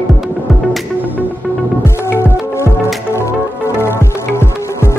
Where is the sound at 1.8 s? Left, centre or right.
Left.